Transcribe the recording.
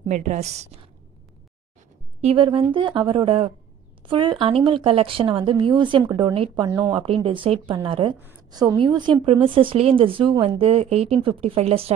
Madras. இவர் வந்து அவரோட ஃபுல் அனிமல் கலெக்ஷனை வந்து மியூசியம்க்கு டொனேட் பண்ணும் அப்படின்னு டிசைட் பண்ணார். ஸோ மியூசியம் ப்ரிமிசஸ்லேயே இந்த ஜூ வந்து 1855ல.